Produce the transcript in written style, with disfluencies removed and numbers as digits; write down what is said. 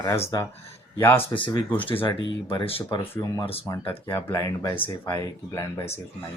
बऱ्याचदा या स्पेसिफिक गोष्टीसाठी बरेचसे परफ्युमर्स म्हणतात की हा blind bye safe आहे की blind bye safe नाही.